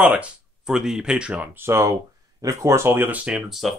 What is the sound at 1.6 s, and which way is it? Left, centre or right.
Speech, right.